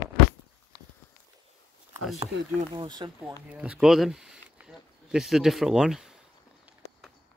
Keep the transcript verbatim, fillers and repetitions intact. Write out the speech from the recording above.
I'm just going to do another simple one here. Let's go then. Yep, this is a different one.